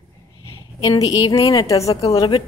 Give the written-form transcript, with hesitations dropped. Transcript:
In the evening, it does look a little bit